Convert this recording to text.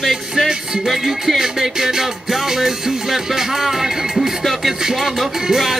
Make sense when you can't make enough dollars. Who's left behind? Who's stuck in squalor? Rise.